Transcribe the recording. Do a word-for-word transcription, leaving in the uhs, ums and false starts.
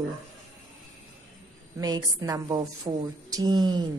Makes number fourteen.